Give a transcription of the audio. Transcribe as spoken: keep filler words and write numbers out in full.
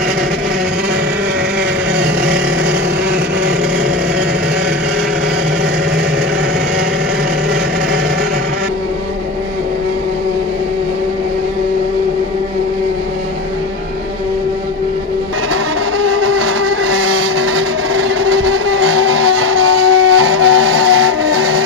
(no speech)